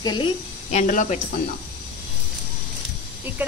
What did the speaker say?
వెళ్ళి ఎండలో పెట్టుకుందాం. ఇక్కడ.